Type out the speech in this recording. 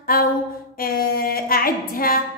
أو أعدها.